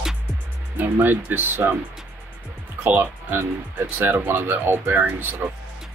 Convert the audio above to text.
Now I made this collar, and it's out of one of the old bearings that I've